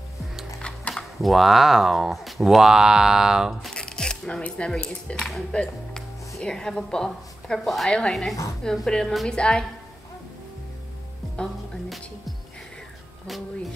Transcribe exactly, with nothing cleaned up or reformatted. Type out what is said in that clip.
Wow. Wow. Mommy's never used this one, but here, have a ball. Purple eyeliner. You wanna put it on mommy's eye? Oh, on the cheek. Oh, you're